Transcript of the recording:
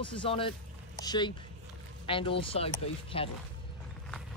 Horses on it, sheep, and also beef cattle.